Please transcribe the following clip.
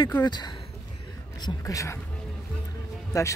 Тыкают. Сейчас вам покажу. Дальше.